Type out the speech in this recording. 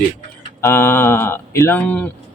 Ilang